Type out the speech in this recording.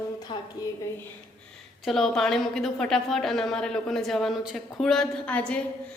હું થાકી ગઈ. ચલો, પાણી મૂકી દઉં ફટાફટ અને અમારે લોકોને જવાનું છે ખુડદ આજે.